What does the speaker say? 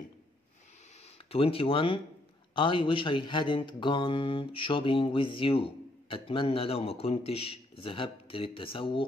21. I wish I hadn't gone shopping with you. أتمنى لو ما كنتش ذهبت للتسوق.